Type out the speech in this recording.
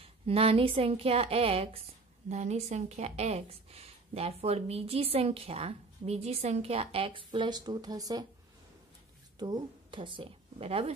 નાની સંખ્યા એક્સ, નાની સંખ્યા એક્સ, ધેરફોર બીજી સંખ્યા x plus two થશે, ટુ થશે, બરાબર?